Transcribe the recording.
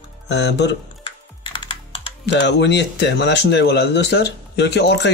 1 17, mana shunday bo'ladi, do'stlar. Yoki orqaga.